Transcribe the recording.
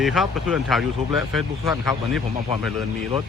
ดีครับเพื่อนๆชาว YouTube และ Facebook ทุกท่านครับ วันนี้ผมอภรณ์ไพเลินมีรถ